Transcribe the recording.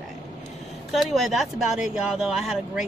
So anyway, that's about it, y'all, though. I had a great